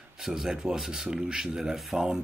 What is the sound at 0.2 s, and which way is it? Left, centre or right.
Speech, centre.